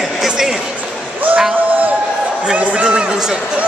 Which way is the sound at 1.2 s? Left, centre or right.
Right.